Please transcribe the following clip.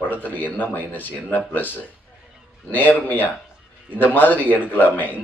படத்தில் என்ன மைனஸ் என்ன ப்ளஸ்ஸு, நேர்மையாக இந்த மாதிரி எடுக்கலாமே.